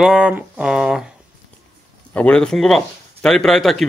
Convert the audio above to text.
A bude to fungovat. Tady právě taky.